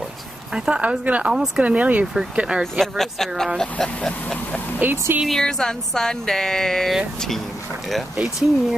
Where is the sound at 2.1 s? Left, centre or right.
Centre.